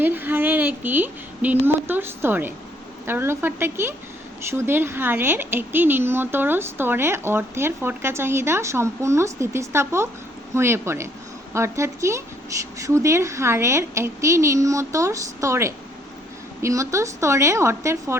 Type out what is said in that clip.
হারের একটি নিম্নতর স্তরে, তরল অফারটা কি? সুদের হারের একটি নিম্নতর স্তরে অর্থের ফটকা চাহিদা সম্পূর্ণ স্থিতিস্থাপক হয়ে পড়ে। অর্থাৎ কি, সুদের হারের একটি নিম্নতর স্তরে অর্থের।